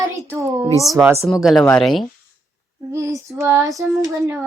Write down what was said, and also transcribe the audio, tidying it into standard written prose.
వారితో విశ్వాసము గలవారై విశ్వాసము గల.